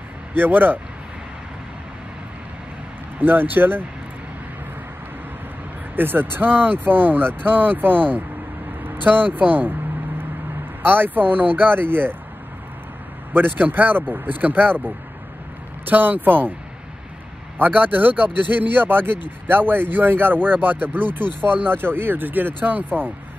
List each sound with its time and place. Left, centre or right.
0.3 s a man's voice: right
3.2 s a man's voice: right
5.9 s a man's voice: right
8.8 s vehicle: right
10.9 s speech: right
13.3 s a man's voice: right
17.6 s a man's voice: right